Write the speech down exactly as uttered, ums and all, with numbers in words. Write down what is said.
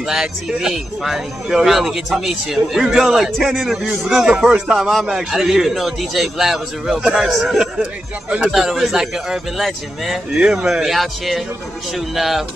Vlad T V, finally, finally Yo, yo. get to meet you. We've done like ten interviews, but this is the first time I'm actually here. I didn't even know D J Vlad was a real person. I thought it was like an urban legend, man. Yeah, man. We out here shooting uh,